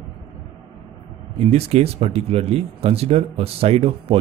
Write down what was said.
In this case particularly, consider a side of